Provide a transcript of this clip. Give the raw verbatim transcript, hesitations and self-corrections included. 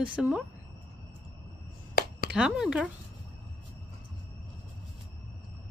Some more? Come on, girl.